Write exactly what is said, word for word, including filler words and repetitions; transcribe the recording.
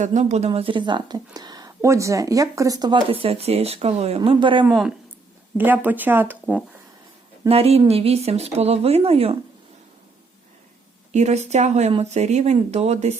Одно будемо зрізати. Отже, як користуватися цією шкалою? Ми беремо для початку на рівні вісім з половиною і розтягуємо цей рівень до десяти.